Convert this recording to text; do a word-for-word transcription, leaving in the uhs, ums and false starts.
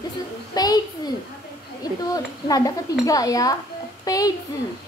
就是杯子 itu nada ketiga ya, 杯子。